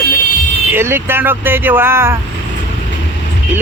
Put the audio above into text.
ಎಲ್ಲಿಗೆ ತಗೊಂಡು ಹೋಗ್ತಾ ಇದೀವಾ?